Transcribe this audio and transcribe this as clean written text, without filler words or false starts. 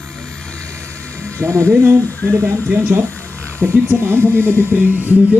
Schauen wir wen an, meine Damen und Herren, schaut, da gibt es am Anfang immer die Trimflüge.